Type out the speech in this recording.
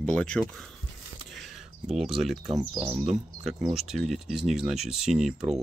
Блочок. Блок залит компаундом. Как можете видеть, из них, значит, синий провод.